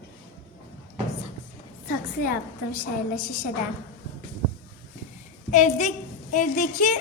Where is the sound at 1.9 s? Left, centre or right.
Left.